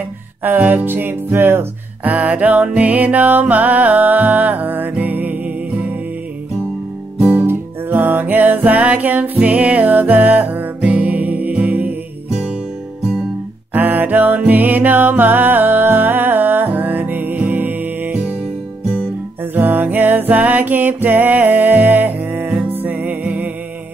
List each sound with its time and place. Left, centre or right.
0.4 s music: right
2.0 s music: right
7.3 s music: right
13.7 s music: right
19.5 s music: right